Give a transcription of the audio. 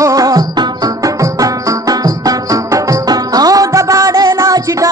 او दबाड़े ना।